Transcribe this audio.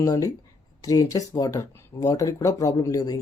ఉందండి. 3 inches water కూడా problem లేదు.